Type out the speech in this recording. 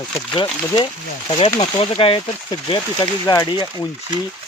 सगळं म्हणजे सगळ्यात महत्त्वाचं काय आहे, तर सगळ्या पिकाची जाडी, उंची.